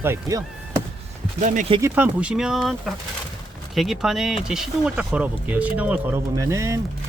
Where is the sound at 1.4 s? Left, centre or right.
Right.